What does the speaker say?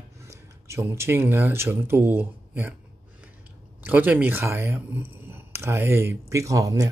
ฉงชิ่งนะเฉิงตูเนี่ย เขาจะมีขาย ไอ้พริกหอมเนี่ย